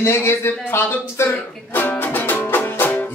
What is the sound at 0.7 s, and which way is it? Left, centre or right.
Speech, left.